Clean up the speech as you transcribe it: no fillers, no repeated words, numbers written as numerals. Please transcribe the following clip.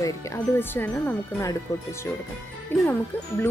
ആയിരിക്കും. അത് വെച്ച് തന്നെ നമുക്ക് നടുക്കൊട്ടിച്ച് കൊടുക്കാം. ഇനി നമുക്ക് ബ്ലൂ